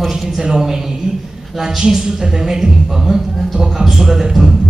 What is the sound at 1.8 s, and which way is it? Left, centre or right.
A man's voice, centre.